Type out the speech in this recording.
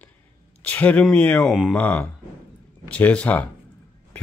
체르미의 엄마 제사.